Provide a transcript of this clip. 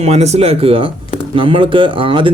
മനസ്സിലാക്കുക, നമ്മൾക്ക് ആദ്യം.